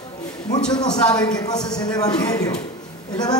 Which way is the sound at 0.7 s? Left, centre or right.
Centre.